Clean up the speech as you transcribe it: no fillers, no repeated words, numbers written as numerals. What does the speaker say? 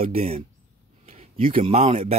In. You can mount it back.